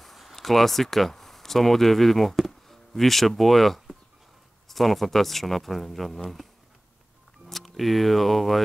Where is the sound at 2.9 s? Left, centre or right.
Centre.